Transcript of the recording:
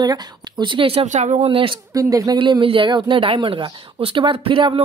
उसी के हिसाब से आप लोगों को नेक्स्ट स्पिन देखने के लिए मिल जाएगा उतने डायमंड का। उसके बाद फिर आप लोग।